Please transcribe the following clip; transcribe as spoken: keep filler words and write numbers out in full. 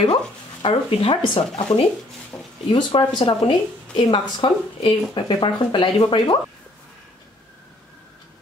আৰু পিন্ধাৰ পিছত আপুনি ইউজ কৰাৰ পিছত আপুনি এই মাস্কখন, এই পেপাৰখন পেলাই দিব পাৰিব।